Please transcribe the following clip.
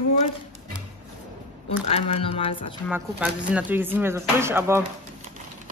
Geholt. Und einmal normales Atschal. Mal gucken. Also die sind natürlich jetzt nicht mehr so frisch, aber.